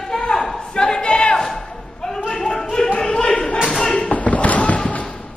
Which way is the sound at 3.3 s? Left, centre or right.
Left.